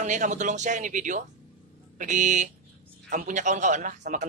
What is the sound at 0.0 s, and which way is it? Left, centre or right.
Speech, right.